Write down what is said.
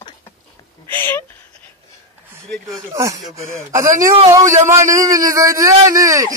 Ataniua huyu jamani, mimi nisaidieni.